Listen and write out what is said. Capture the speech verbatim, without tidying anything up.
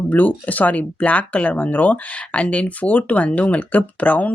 Blue, sorry, Black colour வந்துடும். And then fourth வந்து உங்களுக்கு ப்ரௌன்.